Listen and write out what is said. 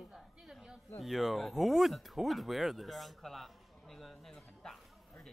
Yo, who would wear this? 克拉，那个很大。